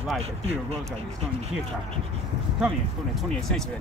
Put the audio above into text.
Life that Theodore Roosevelt is going to hear. Coming from the 20th century.